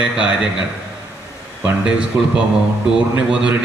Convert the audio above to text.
കാര്യങ്ങൾ. പണ്ട് സ്കൂളിൽ പോകുമ്പോൾ ടൂറിന് പോകുന്നവർ.